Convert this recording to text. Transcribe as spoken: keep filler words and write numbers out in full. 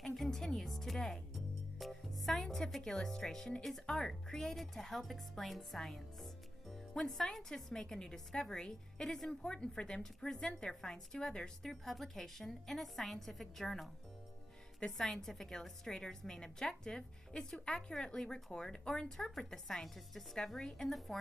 And continues today. Scientific illustration is art created to help explain science. When scientists make a new discovery, it is important for them to present their finds to others through publication in a scientific journal. The scientific illustrator's main objective is to accurately record or interpret the scientist's discovery in the form